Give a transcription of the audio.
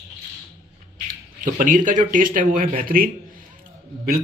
तो पनीर का जो टेस्ट है वो है बेहतरीन, बिल्कुल।